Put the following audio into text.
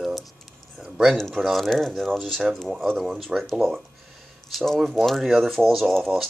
Brendon put on there, and then I'll just have the other ones right below it. So if one or the other falls off, I'll